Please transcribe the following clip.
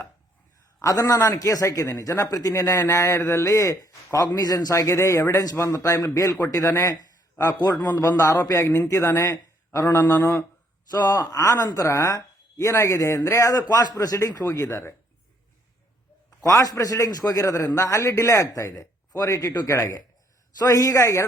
ಅದನ್ನು ನಾನು ಕೇಸ್ ಹಾಕಿದ್ದೀನಿ ಜನಪ್ರತಿನಿಧಿ ನ್ಯಾಯಾಲಯದಲ್ಲಿ. ಕಾಗ್ನಿಸೆನ್ಸ್ ಆಗಿದೆ, ಎವಿಡೆನ್ಸ್ ಬಂದ ಟೈಮ್ ಬೇಲ್ ಕೊಟ್ಟಿದ್ದಾನೆ, ಕೋರ್ಟ್ ಮುಂದೆ ಬಂದು ಆರೋಪಿಯಾಗಿ ನಿಂತಿದ್ದಾನೆ ಅರುಣಣ್ಣನು. ಸೊ ಆ ನಂತರ ಏನಾಗಿದೆ ಅಂದರೆ, ಅದು ಕ್ವಾಶ್ ಪ್ರೊಸೀಡಿಂಗ್ಸ್ ಹೋಗಿದ್ದಾರೆ. ಕ್ವಾಶ್ ಪ್ರೊಸೀಡಿಂಗ್ಸ್ ಹೋಗಿರೋದ್ರಿಂದ ಅಲ್ಲಿ ಡಿಲೇ ಆಗ್ತಾ ಇದೆ 482 ಕೆಳಗೆ. ಸೊ ಹೀಗಾಗಿ.